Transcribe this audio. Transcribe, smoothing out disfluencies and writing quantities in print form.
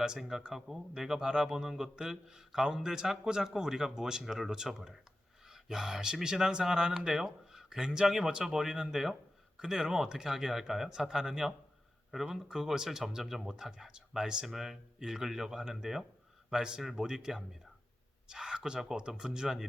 생각하고 내가 바라보는 것들 가운데 자꾸 자꾸 우리가 무엇인가를 놓쳐버려요. 열심히 신앙생활 하는데요. 굉장히 멋져 버리는데요. 근데 여러분 어떻게 하게 할까요? 사탄은요. 여러분 그것을 점점점 못하게 하죠. 말씀을 읽으려고 하는데요. 말씀을 못 읽게 합니다. 자꾸 자꾸 어떤 분주한